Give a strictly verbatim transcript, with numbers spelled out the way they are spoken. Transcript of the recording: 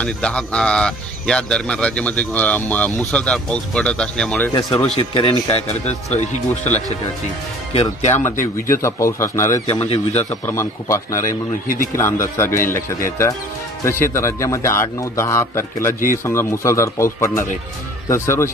आणि दहा या दरम्यान राज्यामध्ये मुसळधार पाऊस पडत असल्यामुळे त्या सर्व शेतकऱ्यांनी काय करायचं, ही गोष्ट लक्षात ठेवायची की त्यामध्ये विजेचा पाऊस असणार आहे, त्यामध्ये विजाचं प्रमाण खूप असणार आहे, म्हणून हे देखील अंदाज सगळ्यांनी लक्षात घ्यायचा. तसेच राज्यामध्ये आठ नऊ दहा तारखेला जे समजा मुसळधार पाऊस पडणार आहे तर सर्व.